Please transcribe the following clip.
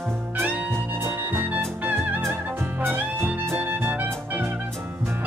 (no speech)